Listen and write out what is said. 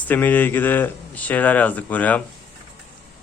Sistemiyle ilgili şeyler yazdık buraya.